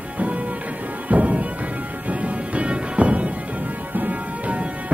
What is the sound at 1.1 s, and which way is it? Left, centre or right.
Music, right.